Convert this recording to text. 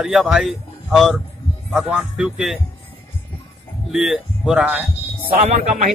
भाई और भगवान शिव के लिए हो रहा है। सावन का महीना।